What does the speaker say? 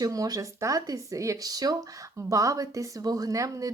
Що може статись, якщо бавитись вогнем.